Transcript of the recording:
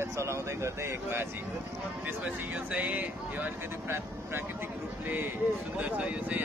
चलाउँदै गर्दै एक माझी। त्यसपछि यो चाहिँ यो अलिकति प्राकृतिक रूपले सुन्दर छ। यो चाहिँ।